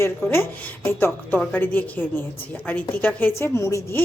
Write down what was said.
বের করে এই তরকারি দিয়ে খেয়ে নিয়েছি। আর ইতিকা খেয়েছে মুড়ি দিয়ে।